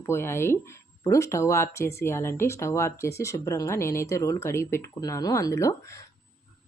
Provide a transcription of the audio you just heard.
పోయాయి. ఇప్పుడు stove off చేసేయాలండి. Stove off చేసి శుభ్రంగా నేనైతే రోలు కడిగి పెట్టుకున్నాను. అందులో.